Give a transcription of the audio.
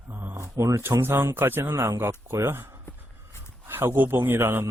오늘 정상까지는 안 갔고요. 하구봉이라는